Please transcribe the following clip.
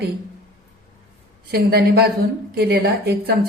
शेंगदाणे भाजून केलेला 1 चमचा.